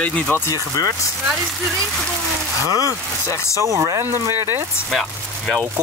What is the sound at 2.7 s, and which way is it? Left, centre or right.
Speech, right.